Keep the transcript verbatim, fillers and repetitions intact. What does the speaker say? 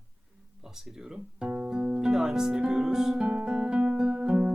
Bahsediyorum. Bir de aynısını yapıyoruz.